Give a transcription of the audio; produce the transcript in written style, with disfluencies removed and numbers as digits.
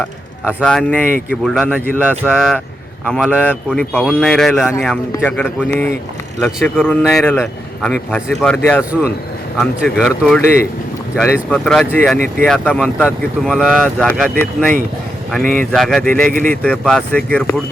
असा अन्याय आहे की बुलढाणा जिल्हा असा आम्हाला कोणी पाहून नाही राहिलं आणि आमच्याकडे कोणी लक्ष करून नाही राहिलं. आम्ही फाशीपारधी असून आमचे घर तोडले 40 पत्राचे आणि ते आता म्हणतात की तुम्हाला जागा देत नाही आणि जागा दिल्या गेली तर 5 एकर फूट.